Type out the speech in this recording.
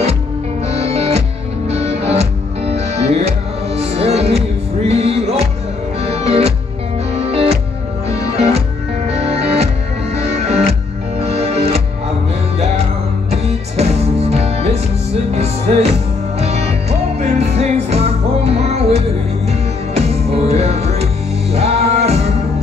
Yeah, set me free, Lord. I've been down to Texas, Mississippi State, hoping things might go my way. For every